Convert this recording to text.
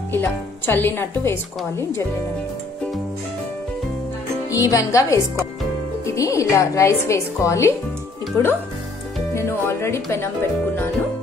ఇలా చల్లినట్టు వేసుకోవాలి, జల్లినట్టు ఈవెన్గా వేసుకోవాలి. ఇది ఇలా రైస్ వేసుకోవాలి. ఇప్పుడు నేను ఆల్రెడీ పెనం పెట్టుకున్నాను.